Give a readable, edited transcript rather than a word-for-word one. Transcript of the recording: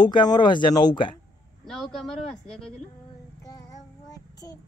ନୌକା ମୋର ଭାସିଯା, ନୌକା। ନୌକା ମୋର ଭାସିଯା କହିଥିଲୁ।